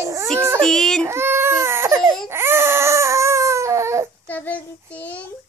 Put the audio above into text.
16. 16, 17.